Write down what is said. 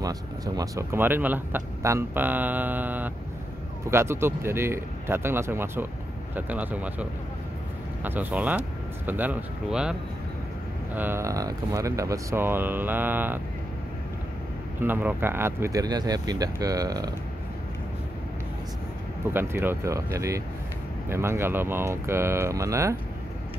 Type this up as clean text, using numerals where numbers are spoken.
Masuk, langsung masuk. Kemarin malah tanpa buka tutup, jadi datang langsung masuk, datang langsung masuk, langsung sholat sebentar langsung keluar. Kemarin dapat sholat 6 rakaat, witirnya saya pindah ke bukan di Rodo. Jadi memang kalau mau ke mana?